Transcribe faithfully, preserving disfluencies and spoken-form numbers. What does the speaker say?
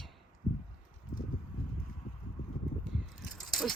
Ось.